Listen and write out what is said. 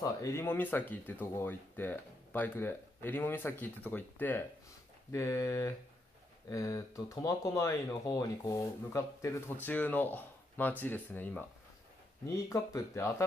さあ、襟裳岬ってとこ行って、バイクで襟裳岬ってとこ行って、で、苫小牧の方にこう向かってる途中の街ですね。今ニーカップって新